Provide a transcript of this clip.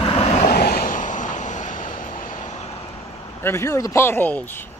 And here are the potholes.